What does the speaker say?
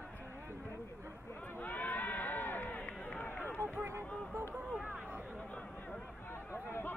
Oh, Brennan, go, go, go!